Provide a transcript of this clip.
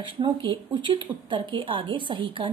प्रश्नों के उचित उत्तर के आगे सही का।